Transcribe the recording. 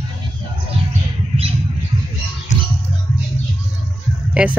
Essa